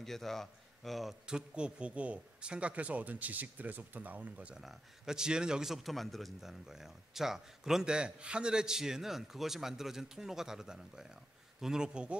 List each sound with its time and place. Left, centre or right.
0.0 s a man's voice: centre
1.2 s speech: centre
4.6 s speech: centre